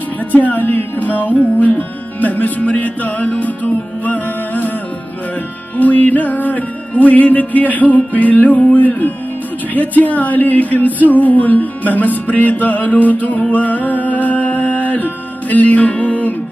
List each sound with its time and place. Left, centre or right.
0.3 s music: left
5.8 s music: left